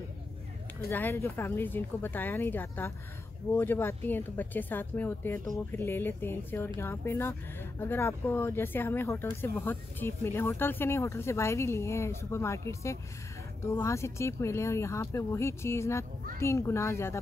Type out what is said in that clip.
ज़ाहिर है जो फैमिलीज़ जिनको बताया नहीं जाता वो जब आती हैं तो बच्चे साथ में होते हैं तो वो फिर ले लेते हैं इनसे। और यहाँ पे ना अगर आपको जैसे हमें होटल से बहुत चीप मिले, होटल से नहीं होटल से बाहर ही लिए हैं सुपर मार्केट से, तो वहाँ से चीप मिले और यहाँ पे वही चीज़ ना 3 गुना ज़्यादा।